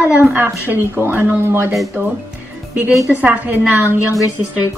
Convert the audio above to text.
Alam actually kung anong model to. Bigay ito sa akin ng younger sister.